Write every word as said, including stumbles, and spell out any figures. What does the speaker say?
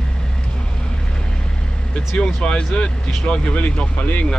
Beziehungsweise die Schläuche will ich noch verlegen.